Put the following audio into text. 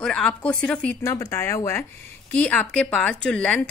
और आपको सिर्फ इतना बताया हुआ है कि आपके पास जो लेंथ।